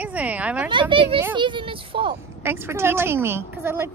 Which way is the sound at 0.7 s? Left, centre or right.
Centre.